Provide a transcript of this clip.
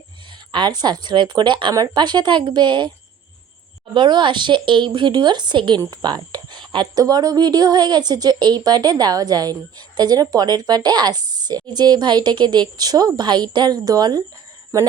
আর subscribe করে আমার পাশে থাকবে। আবারও আসে এই ভিডিওর সেকেন্ড পার্ট। এত বড় ভিডিও হয়ে গেছে যে এই পার্টে দেওয়া যায়নি, তাই জন্য পরের পার্টে আসছে। এই যে ভাইটাকে দেখছো, ভাইটার দল মানে।